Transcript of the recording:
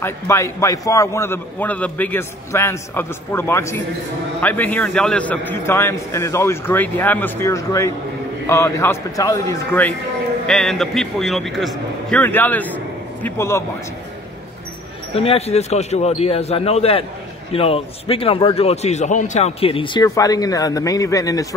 By far one of the biggest fans of the sport of boxing. I've been here in Dallas a few times, and it's always great. The atmosphere is great. The hospitality is great. And the people, you know, because here in Dallas, people love boxing. Let me ask you this, Coach Joel Diaz. I know that, you know, speaking on Vergil Ortiz, a hometown kid, he's here fighting in the main event in his